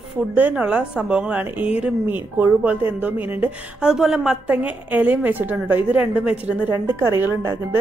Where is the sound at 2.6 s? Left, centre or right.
Right.